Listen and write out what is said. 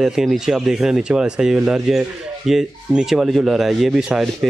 जाती हैं। नीचे आप देख रहे हैं नीचे वाला हिस्सा ये लर जो है, ये नीचे वाली जो लर है ये भी साइड पे।